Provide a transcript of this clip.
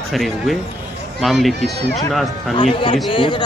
खड़े हुए। मामले की सूचना स्थानीय पुलिस को।